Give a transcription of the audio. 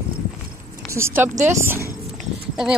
To stop this. And it